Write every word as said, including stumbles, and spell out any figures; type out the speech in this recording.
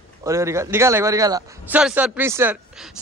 अरे अरे, निकाल एक बार, निकाला। Sir sir please sir.